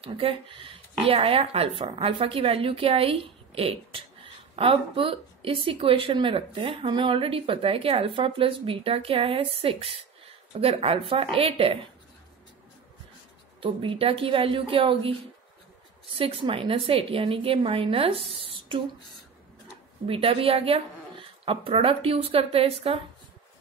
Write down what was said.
Okay, ये आया alpha. Alpha की वैल्यू क्या आई? 8। अब इस इक्वेशन में रखते हैं, हमें ऑलरेडी पता है कि alpha plus beta क्या है? 6। अगर अल्फा 8 है तो बीटा की वैल्यू क्या होगी? 6 माइनस 8 यानी कि -2। बीटा भी आ गया। अब प्रोडक्ट यूज करते हैं इसका।